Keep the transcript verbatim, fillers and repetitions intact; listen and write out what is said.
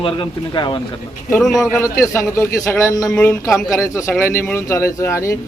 वर्गाला तुम्ही काय आवाहन करणार? तरुण वर्गाला तेच सांगतो की सगळ्यांना मिळून काम करायचं, सगळ्यांनी मिळून चालायचं आणि.